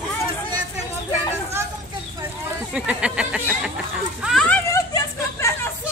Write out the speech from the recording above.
Você tem uma perna só, como que ele faz? Ai, meu Deus, com a perna só.